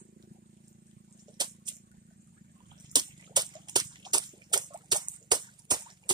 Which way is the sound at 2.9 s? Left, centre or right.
Centre.